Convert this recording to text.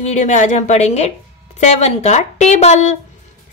Video में आज हम पढ़ेंगे 7 का टेबल।